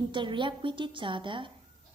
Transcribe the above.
Interact with each other.